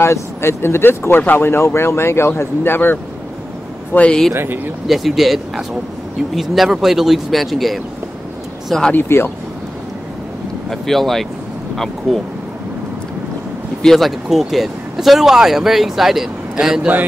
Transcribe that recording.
Guys in the Discord probably know, Randall Mango has never played. Did I hit you? Yes, you did, asshole. He's never played a Luigi's Mansion game. So how do you feel? I feel like I'm cool. He feels like a cool kid. And so do I. I'm very excited. And